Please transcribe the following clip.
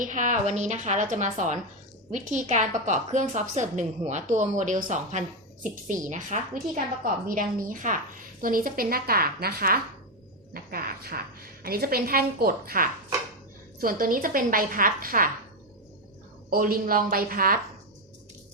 ค่ะวันนี้นะคะเราจะมาสอนวิธีการประกอบเครื่อง Soft Serve 1 หัวตัวโมเดล 2014 นะคะ วิธีการประกอบมีดังนี้ค่ะ ตัวนี้จะเป็นหน้ากากนะคะ หน้ากากค่ะ อันนี้จะเป็นแท่นกดค่ะ ส่วนตัวนี้จะเป็นใบพัดค่ะ O-ring รองใบพัด